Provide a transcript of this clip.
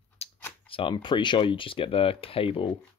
So I'm pretty sure you just get the cable.